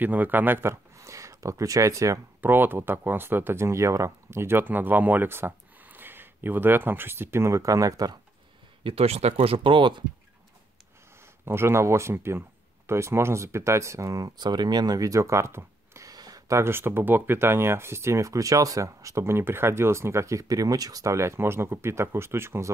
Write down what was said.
Пиновый коннектор. Подключайте провод, вот такой, он стоит 1 евро. Идет на 2 молекса. И выдает нам 6-пиновый коннектор. И точно такой же провод уже на 8 пин. То есть можно запитать современную видеокарту. Также, чтобы блок питания в системе включался, чтобы не приходилось никаких перемычек вставлять, можно купить такую штучку,